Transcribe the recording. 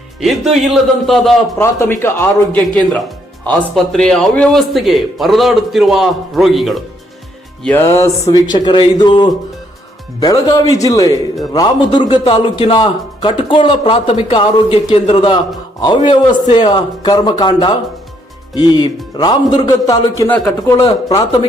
ಇದ್ದು ಇಲ್ಲದಂತಾದ ಪ್ರಾಥಮಿಕ ಆರೋಗ್ಯ ಕೇಂದ್ರ, ಆಸ್ಪತ್ರೆಯ ಅವ್ಯವಸ್ಥೆಗೆ ಪರದಾಡುತ್ತಿರುವ ರೋಗಿಗಳು. ಎಸ್ ವೀಕ್ಷಕರೇ, ಇದು ಬೆಳಗಾವಿ ಜಿಲ್ಲೆ ರಾಮದುರ್ಗ ತಾಲೂಕಿನ ಕಟಕೋಳ ಪ್ರಾಥಮಿಕ ಆರೋಗ್ಯ ಕೇಂದ್ರದ ಅವ್ಯವಸ್ಥೆಯ ಕರ್ಮಕಾಂಡ. ಈ ರಾಮದುರ್ಗ ತಾಲೂಕಿನ ಕಟಕೋಳ ಪ್ರಾಥಮಿಕ.